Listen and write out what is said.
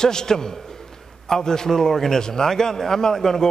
System of this little organism. Now, I'm not going to go